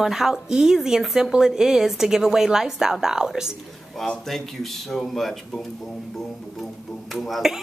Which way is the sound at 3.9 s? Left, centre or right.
Centre.